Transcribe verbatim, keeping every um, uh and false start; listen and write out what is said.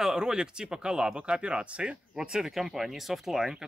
Ролик типа коллаба, кооперации, вот с этой компанией Softline.